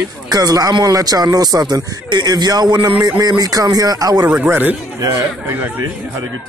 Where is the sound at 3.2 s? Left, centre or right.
Right.